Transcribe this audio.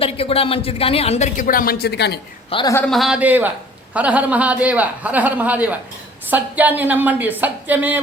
అందరికీ కూడా మంచిది కానీ, అందరికీ కూడా మంచిది కానీ. హర హర మహాదేవ, హర హర మహాదేవ, హర హర మహాదేవ. సత్యాన్ని నమ్మండి, సత్యమే.